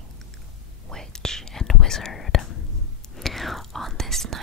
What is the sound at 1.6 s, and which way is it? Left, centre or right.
Whispering, left.